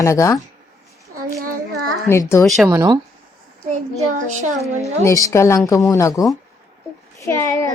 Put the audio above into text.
అనగా నిర్దోషమును నిర్దోషమును నిష్కలంకమునగు.